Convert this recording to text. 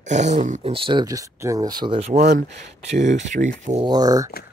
Instead of just doing this. So there's 1, 2, 3, 4.